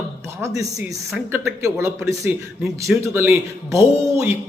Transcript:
ಬಾಧಿಸಿ, ಸಂಕಟಕ್ಕೆ ಒಳಪಡಿಸಿ, ನಿನ್ನ ಜೀವಿತದಲ್ಲಿ ಬಹು.